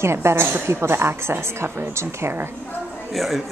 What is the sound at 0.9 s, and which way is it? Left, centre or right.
A woman's voice, right.